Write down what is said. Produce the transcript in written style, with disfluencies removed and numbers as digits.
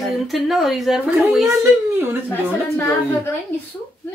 እንትን ነው reserve ነው ወይስ አለኝ? እውነት እንደው እውነት ስለማያፈቅረኝ እሱ።